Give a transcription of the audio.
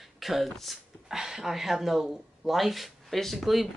Because I have no life, basically.